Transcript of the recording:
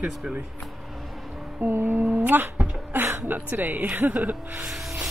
Kiss Billy. Mwah. Not today.